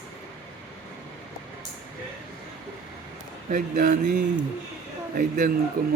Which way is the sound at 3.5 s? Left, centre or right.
Right.